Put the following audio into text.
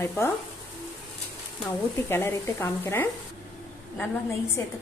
இப்போ நான் ஊற்றி கிளறிட்டு காமிக்கிறேன். நல்லா நெய் சேர்த்து.